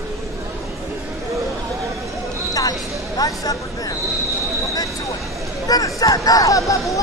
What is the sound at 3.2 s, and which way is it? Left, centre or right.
Speech, left.